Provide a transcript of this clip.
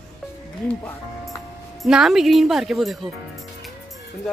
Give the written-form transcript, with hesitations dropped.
Green park, नाम भी green park है वो देखो।